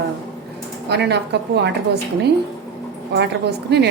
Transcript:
1.5 cup water పోసుకుని.